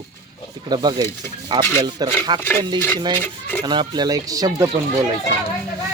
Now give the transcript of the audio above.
तिकडं बघायचं. आपल्याला तर हाक पण द्यायची नाही आणि आपल्याला एक शब्द पण बोलायचा नाही.